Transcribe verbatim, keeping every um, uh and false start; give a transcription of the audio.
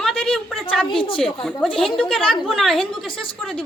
আমাদেরই উপরে চাপ দিচ্ছে, বলছে হিন্দুকে রাখবো না, হিন্দুকে শেষ করে দিব।